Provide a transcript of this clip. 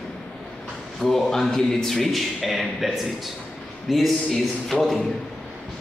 Go until it's reached, and that's it. This is floating.